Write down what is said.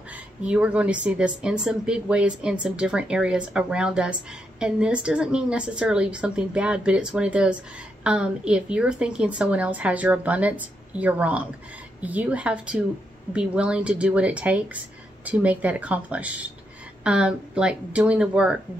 You are going to see this in some big ways in some different areas around us. And this doesn't mean necessarily something bad, but it's one of those, if you're thinking someone else has your abundance, you're wrong. You have to be willing to do what it takes to make that accomplished. Like doing the work,